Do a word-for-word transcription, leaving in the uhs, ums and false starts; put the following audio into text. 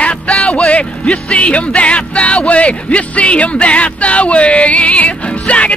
That's the way. You see him, that's the way. You see him, that's the way.